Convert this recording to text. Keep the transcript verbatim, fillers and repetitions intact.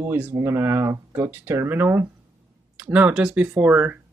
Is we're gonna go to terminal. Now, just before.